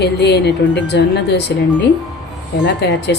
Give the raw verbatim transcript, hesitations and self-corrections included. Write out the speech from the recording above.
Healthy అయినటువంటి జొన్న దోశలండి ఎలా తయారు.